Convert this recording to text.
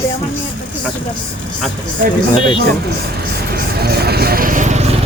দেখছেন।